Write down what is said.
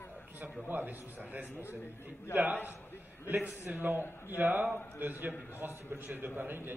Tout simplement avait sous sa responsabilité Hilar, l'excellent Hilar, deuxième du Grand Steeplechase de Paris,